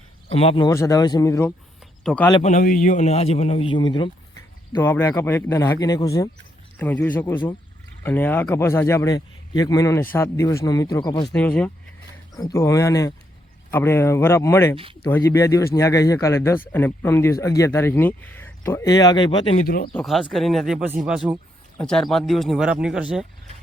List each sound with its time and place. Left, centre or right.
0.3 s a man's voice: left; by 2.3 s centre
2.3 s a man's voice: left
11.3 s a man's voice: centre
19.6 s speech: left
19.9 s speech: centre